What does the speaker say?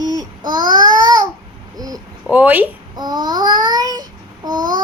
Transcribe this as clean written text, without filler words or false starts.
O. ওই। ওই। ও।